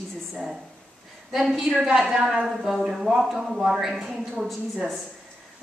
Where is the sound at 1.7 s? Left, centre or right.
Centre.